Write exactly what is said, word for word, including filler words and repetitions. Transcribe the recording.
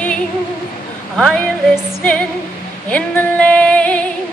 Are you listening in the lane?